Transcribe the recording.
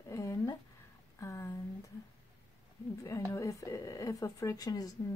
N, and I know if a friction is